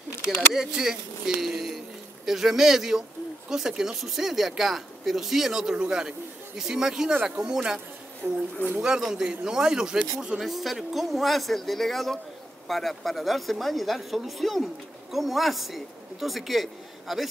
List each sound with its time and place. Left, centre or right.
0.6 s speech: centre
8.2 s a woman's voice: right
8.8 s speech: centre
10.4 s speech: centre